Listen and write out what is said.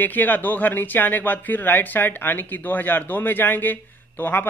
देखिएगा दो घर नीचे आने के बाद फिर राइट साइड यानी कि 2002 में जाएंगे तो वहां पर।